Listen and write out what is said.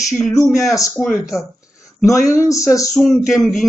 Și lumea ascultă. Noi însă suntem din